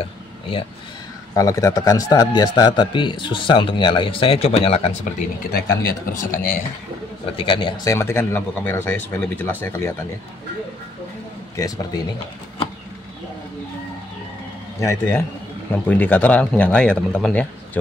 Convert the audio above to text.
Ya. Kalau kita tekan start, dia start, tapi susah untuk nyala ya. Saya coba nyalakan seperti ini. Kita akan lihat kerusakannya ya. Perhatikan ya. Saya matikan di lampu kamera saya supaya lebih jelas ya kelihatannya. Oke, seperti ini. Ya, itu ya. Lampu indikator nyala ya teman-teman ya.